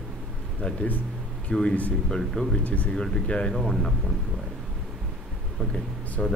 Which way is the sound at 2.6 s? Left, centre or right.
Left.